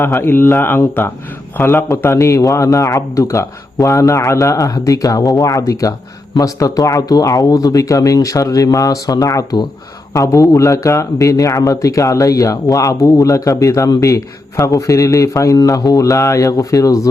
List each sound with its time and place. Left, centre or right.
0.0 s speech: left
10.2 s speech: left